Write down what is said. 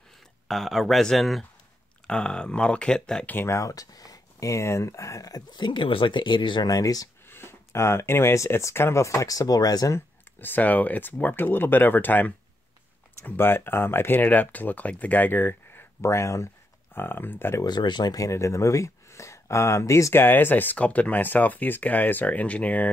A resin model kit that came out in, I think it was like the 80s or 90s. Anyways, it's kind of a flexible resin, so it's warped a little bit over time. But I painted it up to look like the Geiger brown that it was originally painted in the movie. These guys I sculpted myself. These guys are engineers.